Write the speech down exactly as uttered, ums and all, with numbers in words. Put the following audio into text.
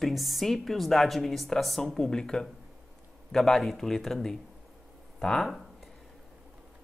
Princípios da administração pública. Gabarito letra D, tá?